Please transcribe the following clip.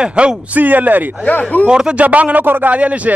Haw siya la eri horta jabaangna korgaadiya.